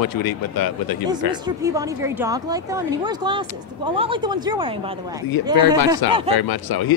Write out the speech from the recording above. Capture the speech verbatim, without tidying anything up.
What you would eat with a, with a human parent. Is Mister Peabody very dog-like, though? I mean, he wears glasses, a lot like the ones you're wearing, by the way. Yeah, very much so, very much so. He,